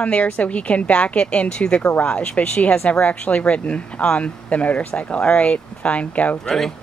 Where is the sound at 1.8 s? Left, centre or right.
Left.